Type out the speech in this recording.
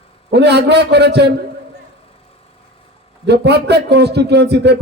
উনি আগ্রহ করেছেন যে প্রত্যেক কনস্টিটিউয়েন্সিতে।